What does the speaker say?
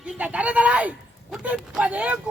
இந்த தருதலை குடிப்பது.